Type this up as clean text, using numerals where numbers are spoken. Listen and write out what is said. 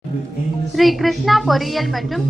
ஸ்ரீ கிருஷ்ணா பொறியியல் மற்றும்